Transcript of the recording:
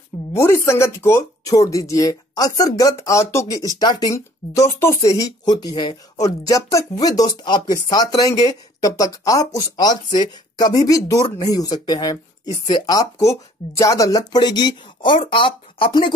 बुरी संगति को छोड़ दीजिए। अक्सर गलत आदतों की स्टार्टिंग दोस्तों से ही होती है और जब तक वे दोस्त आपके साथ रहेंगे तब तक आप उस आदत से कभी भी दूर नहीं हो सकते हैं। इससे आपको ज्यादा लत पड़ेगी और आप अपने को।